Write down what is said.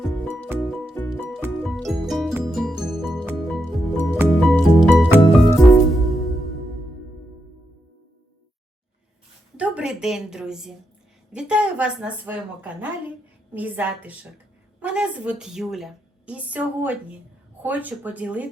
Добрий день, друзі! Вітаю вас на своєму каналі «Мій затишок». Мене звуть Юля, і сьогодні хочу поділитися.